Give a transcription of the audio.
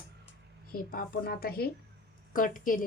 हे आपण आता हे कट केले.